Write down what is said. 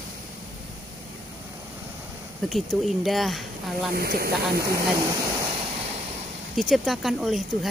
Begitu indah alam ciptaan Tuhan ya. Diciptakan oleh Tuhan.